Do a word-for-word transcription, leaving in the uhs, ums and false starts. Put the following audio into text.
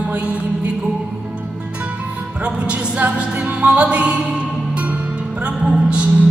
Моїм віку, пробудь завжди молодий, пробудь.